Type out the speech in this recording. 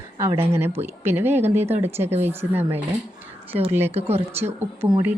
അവിടെ അങ്ങനെ പോയി. പിന്നെ വേഗം തുടച്ചൊക്കെ വെച്ച് നമ്മളുടെ ചോറിലേക്ക് കുറച്ച് ഉപ്പും കൂടി.